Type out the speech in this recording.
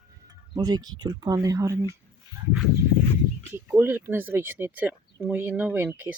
Боже, які тюльпани гарні. Який колір незвичний. Це мої новинки.